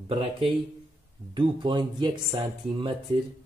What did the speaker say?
بڕەکەی 2.1 سانتیمەتر.